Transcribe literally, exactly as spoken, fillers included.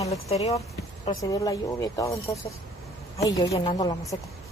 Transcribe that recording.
El exterior, recibir la lluvia y todo, entonces, ay, yo llenando la maceta.